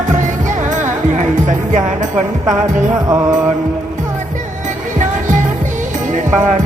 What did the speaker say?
หรือยัง พี่ให้สัญญานะขวัญตาเนื้ออ่อน พอเดินพี่นอนแล้วนี่ ในป่า